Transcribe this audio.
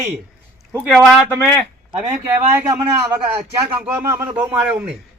શું કહેવા તમે? અમે એમ કહેવાય કે અમને ચાર કંકોમાં અમને બહુ મારે અમને.